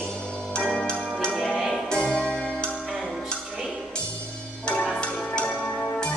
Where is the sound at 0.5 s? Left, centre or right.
Centre.